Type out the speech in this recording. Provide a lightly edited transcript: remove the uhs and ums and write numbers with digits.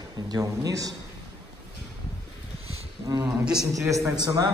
Идем вниз. Здесь интересная цена.